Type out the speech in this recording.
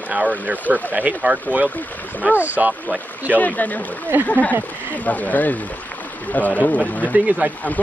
Hour and they're perfect. I hate hard boiled. It's nice soft like jelly. That's crazy. That's cool, man. But The thing is, I'm going.